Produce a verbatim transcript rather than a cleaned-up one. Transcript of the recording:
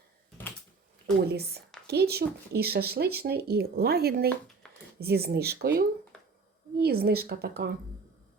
Оліс кетчуп і шашличний, і лагідний зі знижкою. І знижка така.